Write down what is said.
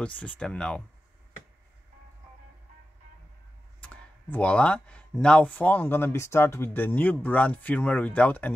System now. Voila! Now phone gonna be start with the new brand firmware without any.